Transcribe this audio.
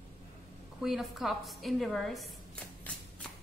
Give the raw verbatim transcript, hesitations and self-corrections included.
Queen of Cups in reverse.